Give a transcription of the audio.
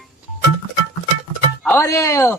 How are you?